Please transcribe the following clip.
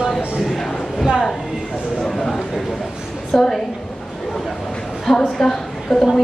Sore, haruskah ketemu?